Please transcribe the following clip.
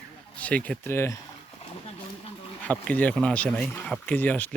সেই ক্ষেত্রে half KG এখনও আসে নাই। হাফ কেজি আসলে।